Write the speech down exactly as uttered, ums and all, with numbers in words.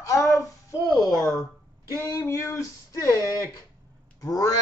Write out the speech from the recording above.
Of four, game used stick, Brad.